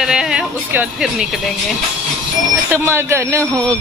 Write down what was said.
रहे हैं, उसके बाद फिर निकलेंगे। तो मगन हो।